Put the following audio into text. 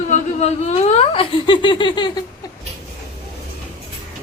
बघू बघू.